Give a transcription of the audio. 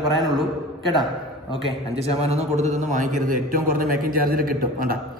പറയാനുള്ളൂ കേട്ടാ. ഓക്കെ, 5% ഒന്നും കൊടുത്തിട്ടൊന്നും വാങ്ങിക്കരുത്. ഏറ്റവും കുറഞ്ഞ മേക്കിംഗ് ചാർജിൽ കിട്ടും. വേണ്ട.